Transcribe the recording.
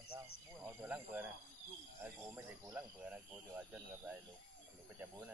อ๋อตัวล่างเปิดนะ ไอ้กูไม่ใช่กูล่างเปิดนะกูจะว่าจนกับไอ้ลูกไปจับบูนะ